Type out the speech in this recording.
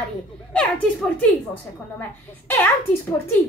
È antisportivo, secondo me. È antisportivo.